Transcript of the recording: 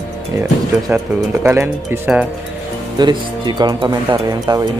Ya, S21. Untuk kalian bisa tulis di kolom komentar yang tahu ini.